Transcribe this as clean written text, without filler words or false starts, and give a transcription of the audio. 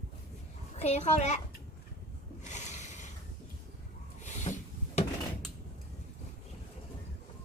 โอเคเข้าแล้ว